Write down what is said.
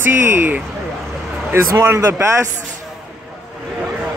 See is one of the best.